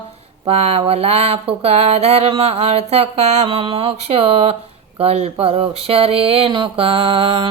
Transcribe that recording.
पावला फुका धर्म अर्थ काम मोक्ष कल्पवृक्ष रेणुका.